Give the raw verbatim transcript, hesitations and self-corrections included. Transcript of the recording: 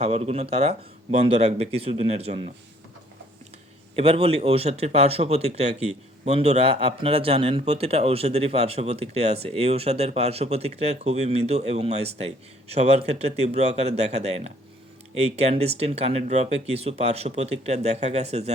খাবারগুলো তারা বন্ধ রাখবে কিছুদিনের জন্য। এবার বলি ঔষধটির পার্শ্ব প্রতিক্রিয়া কী। বন্ধুরা, আপনারা জানেন প্রতিটা ঔষধেরই পার্শ্ব প্রতিক্রিয়া আছে। এই ঔষধের পার্শ্ব প্রতিক্রিয়া খুবই মৃদু এবং অস্থায়ী, সবার ক্ষেত্রে তীব্র আকারে দেখা দেয় না। এই ক্যান্ডিস্টিন কানের ড্রপে কিছু পার্শ্ব প্রতিক্রিয়া দেখা গেছে।